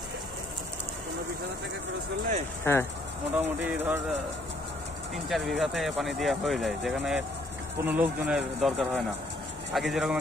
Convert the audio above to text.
15-20 হাজার টাকা খরচ করলে হ্যাঁ মোটামুটি ধর 3-4 বিঘাতে পানি দেওয়া হয়ে যায়, যেখানে কোনো লোকজনের দরকার হয় না। আগে যেরকম।